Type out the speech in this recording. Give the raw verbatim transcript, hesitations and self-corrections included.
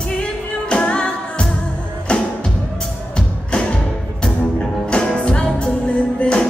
Give you my heart. It's like the living.